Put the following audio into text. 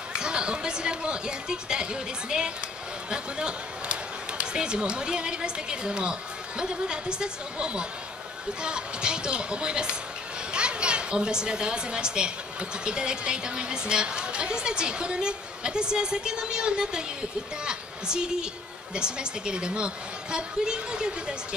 さあ、御柱もやってきたようですね。このステージも盛り上がりましたけれども、まだまだ私たちの方も歌いたいと思います。御柱と合わせましてお聴きいただきたいと思いますが、私たちこのね、私は酒飲み女という歌 CD 出しましたけれども、カップリング曲として。